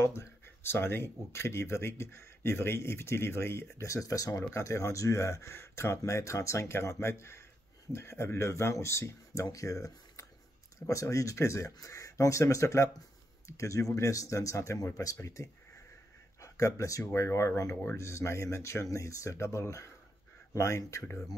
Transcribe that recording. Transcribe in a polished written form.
S'enligne ou crée des vrilles, évitez les vrilles de cette façon-là. Quand tu es rendu à 30 mètres, 35, 40 mètres, le vent aussi. Donc, il y a du plaisir. Donc, c'est Mr. Clap. Que Dieu vous bénisse, donne santé, amour et prospérité. God bless you where you are around the world. This is my invention. It's a double line to the